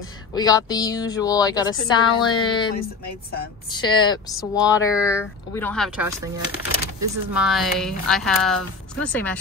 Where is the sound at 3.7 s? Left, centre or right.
Centre.